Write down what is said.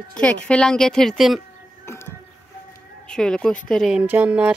Kek falan getirdim. Şöyle göstereyim canlar.